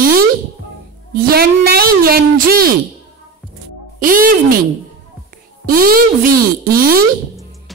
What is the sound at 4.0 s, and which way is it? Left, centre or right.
Speech, right.